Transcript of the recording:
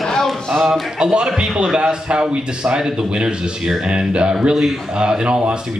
A lot of people have asked how we decided the winners this year, and really, in all honesty, we